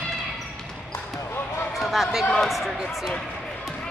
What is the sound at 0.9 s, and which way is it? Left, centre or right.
Basketball bounce, left.